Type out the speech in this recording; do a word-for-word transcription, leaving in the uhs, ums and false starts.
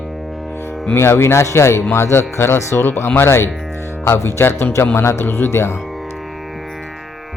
मी अविनाशी आहे, माझं खरं स्वरूप अमर आहे, हा विचार तुमच्या मनात रुजू द्या.